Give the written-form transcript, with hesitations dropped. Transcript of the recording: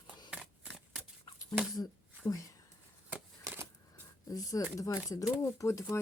Ой, з 22 по